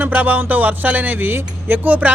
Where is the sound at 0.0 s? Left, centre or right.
Right.